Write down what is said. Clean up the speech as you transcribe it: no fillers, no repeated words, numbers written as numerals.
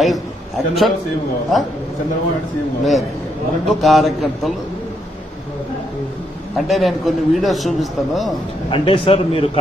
Actual లేదు, ముందు కార్యకర్తలు అంటే నేను కొన్ని వీడియోస్ చూపిస్తాను. అంటే సార్ మీరు.